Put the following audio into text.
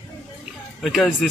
Guys,